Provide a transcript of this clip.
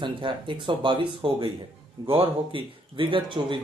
संख्या 122 हो गई है। गौर हो कि विगत 24।